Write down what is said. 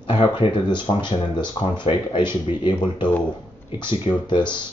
I have created this function in this config. I should be able to execute this